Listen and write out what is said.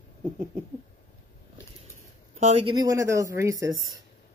Polly, give me one of those Reese's.